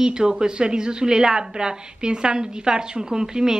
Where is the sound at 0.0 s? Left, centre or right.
Right.